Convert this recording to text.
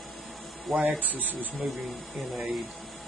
Y-axis is moving in a